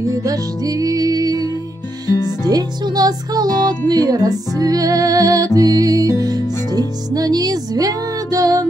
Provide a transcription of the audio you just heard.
Дожди. Здесь у нас холодные рассветы, здесь на неизведанном.